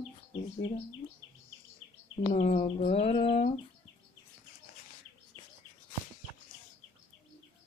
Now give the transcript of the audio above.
ନଗର।